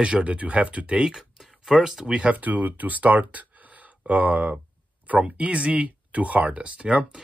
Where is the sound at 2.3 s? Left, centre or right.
Right.